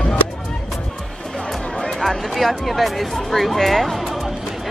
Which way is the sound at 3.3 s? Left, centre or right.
Centre.